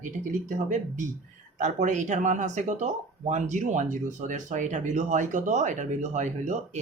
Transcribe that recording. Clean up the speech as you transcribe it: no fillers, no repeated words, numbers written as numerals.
এটাকে লিখতে হবে বি। তারপরে এটার মান আছে কত? 1010। So that's why এটার ভ্যালু হয় কত? এটার ভ্যালু হয় হইলো।